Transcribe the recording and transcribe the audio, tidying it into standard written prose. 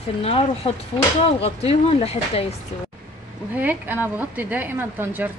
في النار وحط فوطة وغطيهم لحتى يستووا. وهيك أنا بغطي دائما طنجرتي.